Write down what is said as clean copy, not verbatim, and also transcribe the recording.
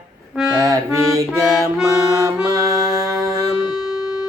స రి గ మ మ.